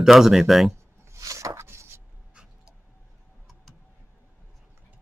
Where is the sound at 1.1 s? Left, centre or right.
Right.